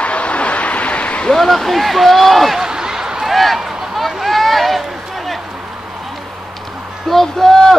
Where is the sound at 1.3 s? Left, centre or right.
Centre.